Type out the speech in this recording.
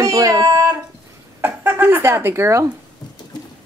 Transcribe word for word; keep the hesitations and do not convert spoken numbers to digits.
Blue. Who's that, the girl?